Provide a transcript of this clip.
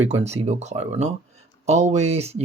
Frequency လို့ခေါ်တယ်ပေါ့နော်။ Always.